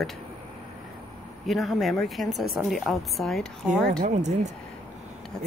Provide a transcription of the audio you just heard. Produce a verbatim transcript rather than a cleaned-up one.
You know how mammary cancer is on the outside, hard? Yeah, that one's in. That's